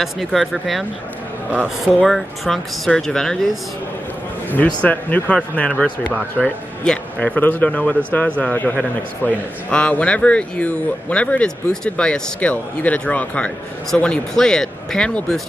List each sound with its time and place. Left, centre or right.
0.0 s speech: centre
2.0 s speech: centre
4.6 s a man's voice: centre